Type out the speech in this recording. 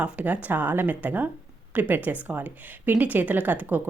సాఫ్ట్గా చాలా మెత్తగా ప్రిపేర్ చేసుకోవాలి. పిండి చేతులకు అతుక్కోకుండా.